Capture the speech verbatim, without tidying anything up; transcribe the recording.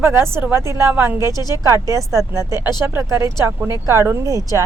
बघा, सुरुवातीला वांग्याचे जे काटे असतात ना, ते अशा प्रकारे चाकूने काढून घ्यायचे.